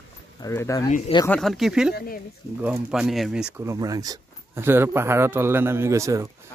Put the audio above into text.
আৰু এটা আমি এইখন কি ফিল্ড? গৰমপানী ME school Umrangso. আৰু পাহাৰৰ তললৈ নামি গৈছোঁ আৰু।